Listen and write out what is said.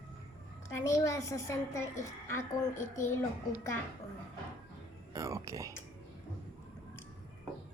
Kaniwa sa center akong itilok og kaon. Ah, okay.